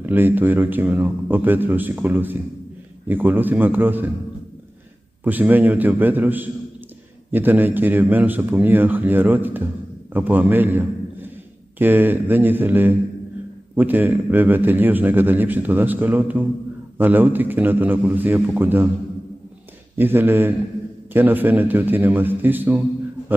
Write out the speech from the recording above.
Λέει το Ιερό Κείμενο, ο Πέτρος ηκολούθη. Ηκολούθη μακρόθεν, που σημαίνει ότι ο Πέτρος ήταν κυριευμένος από μια χλιαρότητα, από αμέλεια, και δεν ήθελε ούτε βέβαια τελείως να εγκαταλείψει το δάσκαλό του, αλλά ούτε και να τον ακολουθεί από κοντά. Ήθελε και να φαίνεται ότι είναι μαθητής του,